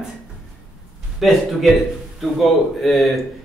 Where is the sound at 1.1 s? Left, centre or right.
Centre.